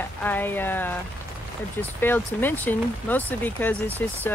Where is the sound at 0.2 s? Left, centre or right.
Centre.